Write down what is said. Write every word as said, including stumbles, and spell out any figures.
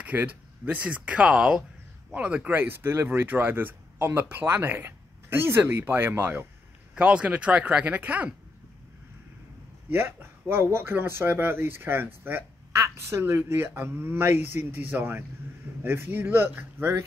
This is Carl, one of the greatest delivery drivers on the planet, easily by a mile. Carl's gonna try cracking a can. Yeah, well, what can I say about these cans? They're absolutely amazing design. And if you look very